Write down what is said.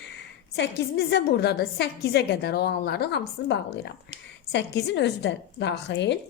8-imiz də buradadır. 8-ə qədər olanların hamısını bağlayıram. 8-in özü də daxil.